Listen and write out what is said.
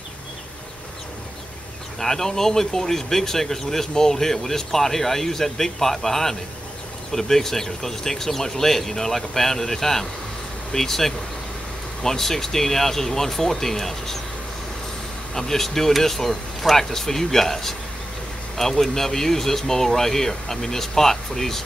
Now, I don't normally pour these big sinkers with this mold here, with this pot here. I use that big pot behind me for the big sinkers because it takes so much lead, you know, like a pound at a time for each sinker. One 16 ounces, one 14 ounces. I'm just doing this for practice for you guys. I would never use this mold right here. I mean this pot for these.